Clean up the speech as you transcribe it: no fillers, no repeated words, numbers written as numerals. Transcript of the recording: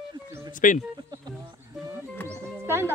Spin. Stand.